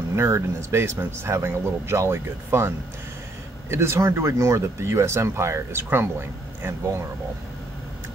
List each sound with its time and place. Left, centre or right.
0.1 s speech: right
3.7 s speech: right